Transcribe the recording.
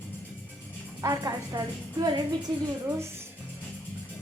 Arkadaşlar, görevi bitiriyoruz.